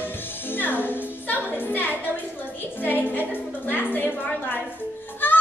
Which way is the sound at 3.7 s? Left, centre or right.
Left.